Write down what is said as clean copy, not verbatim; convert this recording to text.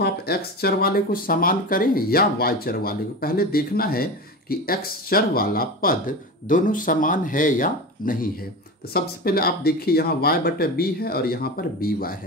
आप x चर वाले को समान करें या y चर वाले को, पहले देखना है कि x चर वाला पद दोनों समान है या नहीं है। तो सबसे पहले आप देखिए यहाँ y बटे b है और यहाँ पर by है।